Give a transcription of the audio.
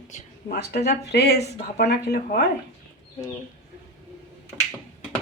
মাছটা যা ফ্রেশ, ভাপা না খেলে হয়।